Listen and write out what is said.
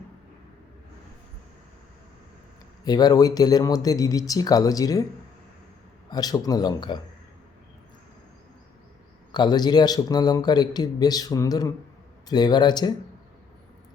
এবার ওই তেলের মধ্যে দিয়ে দিচ্ছি কালো জিরে আর শুকনো লঙ্কা। কালো জিরে আর শুকনো লঙ্কার একটি বেশ সুন্দর ফ্লেভার আছে।